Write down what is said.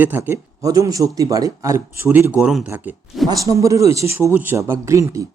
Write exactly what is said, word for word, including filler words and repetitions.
থাকে, হজম শক্তি বাড়ে আর শরীর গরম থাকে। পাঁচ নম্বরে রয়েছে সবুজ চা বা গ্রিন টি।